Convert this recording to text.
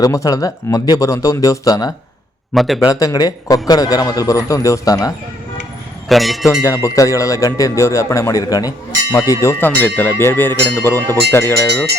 ಧರ್ಮಸ್ಥಳದ ಮಧ್ಯೆ ಬರುವಂಥ ಒಂದು ದೇವಸ್ಥಾನ, ಮತ್ತು ಬೆಳ್ತಂಗಡಿ ಕೊಕ್ಕಡ ಗ್ರಾಮದಲ್ಲಿ ಬರುವಂಥ ಒಂದು ದೇವಸ್ಥಾನ ಕಾಣಿ. ಎಷ್ಟೊಂದು ಜನ ಭಕ್ತಾದಿಗಳೆಲ್ಲ ಗಂಟೆಯನ್ನು ದೇವರಿಗೆ ಅರ್ಪಣೆ ಮಾಡಿರ್ ಕಾಣಿ. ಮತ್ತು ಈ ದೇವಸ್ಥಾನದಲ್ಲಿ ಇತ್ತಲ್ಲ, ಬೇರೆ ಬೇರೆ ಕಡೆಯಿಂದ ಬರುವಂಥ ಭಕ್ತಾದಿಗಳೆಲ್ಲರೂ.